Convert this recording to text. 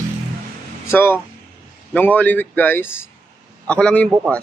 So, nung Holy Week guys, ako lang yung bukas.